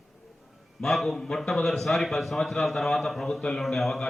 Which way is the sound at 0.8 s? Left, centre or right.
Centre.